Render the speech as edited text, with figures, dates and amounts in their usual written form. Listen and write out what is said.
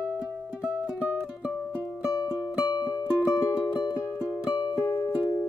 (no speech)